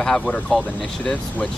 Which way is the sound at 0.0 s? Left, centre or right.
Centre.